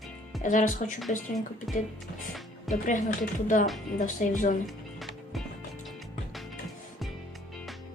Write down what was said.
Я зараз хочу быстренько піти допригнути туди, до сейф зони.